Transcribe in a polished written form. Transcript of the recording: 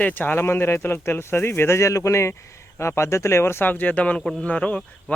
చాలామంది రైతులకు తెలుస్తుంది. వెదజల్లుకునే పద్ధతులు ఎవరు సాగు చేద్దాం అనుకుంటున్నారో.